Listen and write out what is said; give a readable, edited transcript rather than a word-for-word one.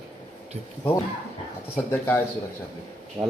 ठीक. भाऊ, आता सध्या काय सुरक्षा आपली?